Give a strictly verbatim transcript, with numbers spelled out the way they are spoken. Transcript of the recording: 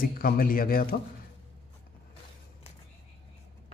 काम में लिया गया था।